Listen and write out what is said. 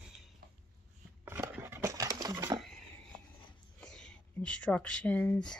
Instructions.